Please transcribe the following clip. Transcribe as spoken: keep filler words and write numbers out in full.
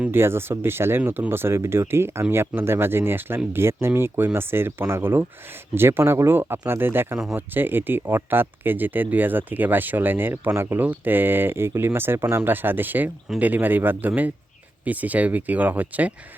দুই হাজার চব্বিশ সালের নতুন বছরের ভিডিওটি আমি আপনাদের মাঝে নিয়ে আসলাম ভিয়েতনামি কই মাছের পোনাগুলো। যে পোনাগুলো আপনাদের দেখানো হচ্ছে এটি অর্থাৎ কেজিতে দুই হাজার থেকে বাইশশো লাইনের পোনাগুলো। তে এইগুলি মাছের পোনা আমরা সারা দেশে হোম ডেলিভারির মাধ্যমে পিস হিসাবে বিক্রি করা হচ্ছে।